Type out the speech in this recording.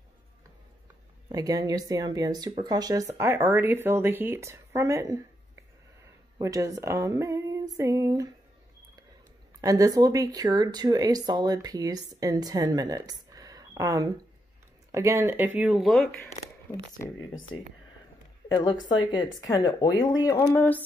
Again, you see I'm being super cautious. I already feel the heat from it, which is amazing. And this will be cured to a solid piece in 10 minutes. Again, if you look, let's see if you can see. It looks like it's kind of oily almost.